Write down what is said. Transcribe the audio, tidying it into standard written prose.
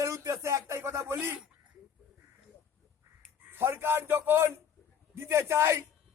উদ্দেশ্যে একটাই কথা বলি, সরকার যখন দিতে চায়।